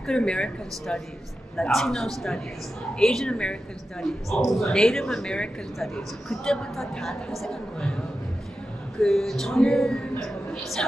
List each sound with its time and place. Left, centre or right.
0.0 s a man's voice: centre
4.0 s a man's voice: centre
9.0 s a man's voice: centre